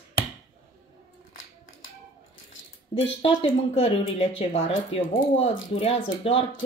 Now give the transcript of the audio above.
Deci toate mâncărurile ce vă arăt eu vouă durează doar